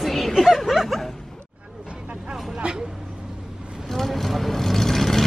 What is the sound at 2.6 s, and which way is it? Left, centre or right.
Vehicle, right.